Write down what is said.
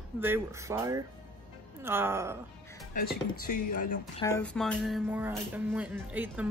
They were fire. As you can see, I don't have mine anymore. I then went and ate them.